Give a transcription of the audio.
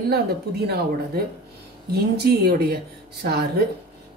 எல்லாம் அந்த புதினாவோடது, இஞ்சியோடைய சாறு.